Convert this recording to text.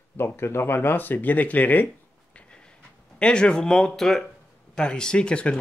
Donc, normalement, c'est bien éclairé. Et je vous montre par ici qu'est-ce que nous